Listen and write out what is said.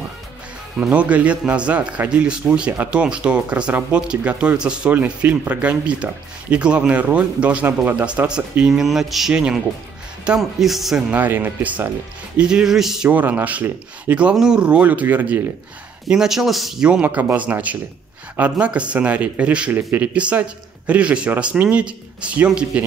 Много лет назад ходили слухи о том, что к разработке готовится сольный фильм про Гамбита, и главная роль должна была достаться именно Ченнингу. Там и сценарий написали, и режиссера нашли, и главную роль утвердили, и начало съемок обозначили. Однако сценарий решили переписать, режиссера сменить, съемки перенести.